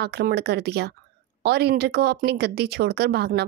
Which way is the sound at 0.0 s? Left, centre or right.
Right.